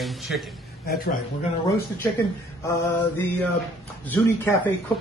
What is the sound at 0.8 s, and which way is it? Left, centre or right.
Speech, left.